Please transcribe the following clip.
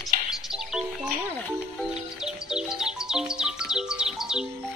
തേങ്ങ വേണോ?